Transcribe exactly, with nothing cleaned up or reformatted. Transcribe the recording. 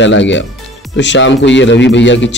चला गया। तो शाम को ये रवि भैया की।